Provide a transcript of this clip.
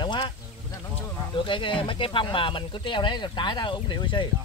Đúng á. Được mấy cái phong mà mình cứ treo đấy rồi trái ra uống rượu xì.